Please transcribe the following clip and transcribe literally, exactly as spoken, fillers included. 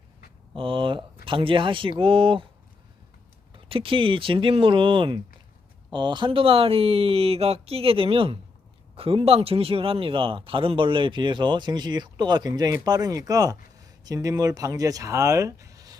어, 방제하시고, 특히 이 진딧물은 어, 한두 마리가 끼게 되면 금방 증식을 합니다. 다른 벌레에 비해서 증식의 속도가 굉장히 빠르니까 진딧물 방제 잘.